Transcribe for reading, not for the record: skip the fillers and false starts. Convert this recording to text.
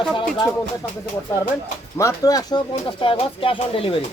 সবকিছু। সবকিছু করতে পারবেন। মাত্র 150 টাকা গজ, cash on delivery.